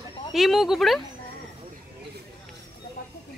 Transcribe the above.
Emu கூப்பிடு.